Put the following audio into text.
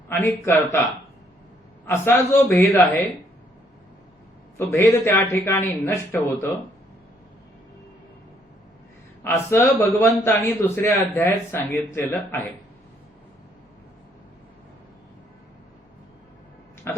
आणि कर्ता असा जो भेद आहे तो भेद त्या ठिकाणी नष्ट होतो, असं भगवंतांनी दुसऱ्या अध्यायात सांगितलेलं आहे. आता.